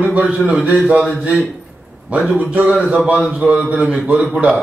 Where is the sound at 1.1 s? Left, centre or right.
Centre.